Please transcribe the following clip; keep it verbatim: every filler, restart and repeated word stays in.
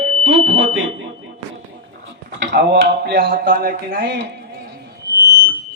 तूप होते. अहो, आपल्या हातानं की नाही.